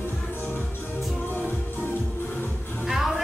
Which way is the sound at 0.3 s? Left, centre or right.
Left.